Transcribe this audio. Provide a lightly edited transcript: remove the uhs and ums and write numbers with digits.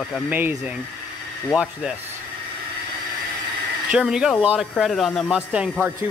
Look amazing. Watch this. Sherman, you got a lot of credit on the Mustang Part 2.